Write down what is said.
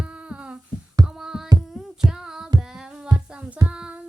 Aman Kabe'm varsam sana.